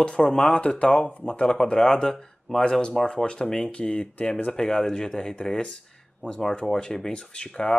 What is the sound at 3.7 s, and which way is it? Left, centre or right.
Speech, left.